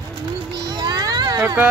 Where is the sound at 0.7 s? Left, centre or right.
Right.